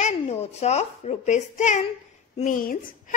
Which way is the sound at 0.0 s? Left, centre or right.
Left.